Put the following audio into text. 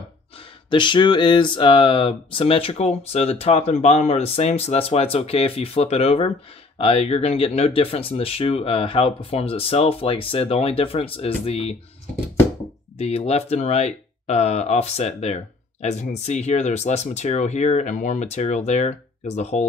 The shoe is symmetrical, so the top and bottom are the same, so that's why it's okay if you flip it over. You're going to get no difference in the shoe, how it performs itself. Like I said, the only difference is the left and right offset there. As you can see here, there's less material here and more material there because the hole